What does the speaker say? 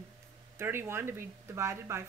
31 to be divided by